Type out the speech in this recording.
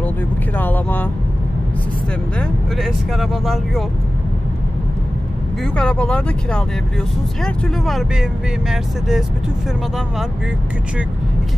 Oluyor bu kiralama sistemde. Öyle eski arabalar yok. Büyük arabalar da kiralayabiliyorsunuz. Her türlü var. BMW, Mercedes, bütün firmadan var. Büyük, küçük, iki